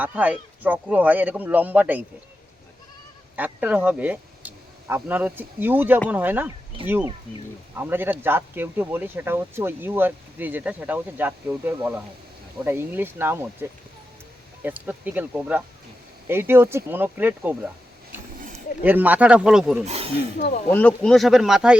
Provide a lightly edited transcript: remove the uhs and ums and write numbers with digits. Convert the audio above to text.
মাথায় চক্র হয় এরকম লম্বা টাইপের। একটার হবে আপনার হচ্ছে ইউ যেমন হয় না, ইউ, আমরা যেটা জাত কেউটে বলি সেটা হচ্ছে ওই ইউ আর যেটা, সেটা হচ্ছে জাত কেউটে বলা হয়। ওটা ইংলিশ নাম হচ্ছে স্পেকটিক্যাল কোবরা। এইটি হচ্ছে মনোক্লেট কোবরা। এর মাথাটা ফলো করুন, অন্য কোনো সাপের মাথায়।